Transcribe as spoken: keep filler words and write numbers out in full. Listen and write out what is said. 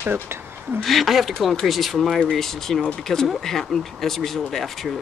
Pooped. I have to call them crazies for my reasons, you know, because of what happened as a result after.